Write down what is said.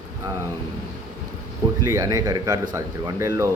కోహ్లీ అనేక రికార్డులు సాధించాడు. వన్డేల్లో.